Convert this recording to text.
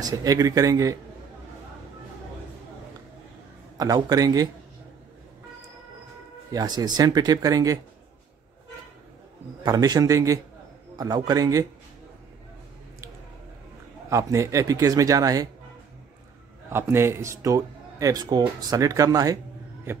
से एग्री करेंगे, अलाउ करेंगे, यहाँ से सेंड पे टैप करेंगे, परमिशन देंगे, अलाउ करेंगे। आपने APKs में जाना है, आपने इस दो ऐप्स को सेलेक्ट करना है।